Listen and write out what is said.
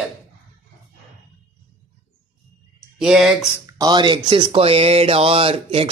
X or x squared or x.